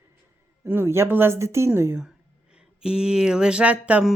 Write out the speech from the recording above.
Ну, я була з дитиною, і лежать там.